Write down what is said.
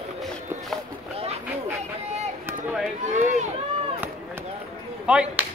Fight.